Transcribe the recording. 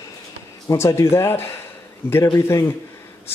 Once I do that and get everything